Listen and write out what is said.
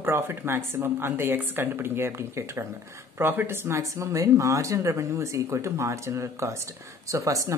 Profit maximum அந்த X கண்டுபிடிங்க அப்படின்னு கேட்டிருக்காங்க. Profit is maximum when marginal revenue is equal to marginal cost. So first.